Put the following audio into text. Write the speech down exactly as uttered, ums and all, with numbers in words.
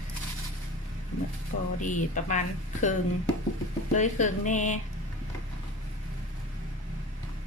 พอดีประมาณครึ่ง เลยครึ่งแน่